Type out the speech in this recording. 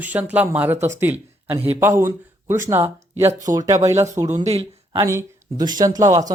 दुष्यंतला मारत असतील आणि हे पाहून कृष्णा या चोरट्या बाईला सोडून देईल आणि दुष्यंतला वाचवण्यासाठी.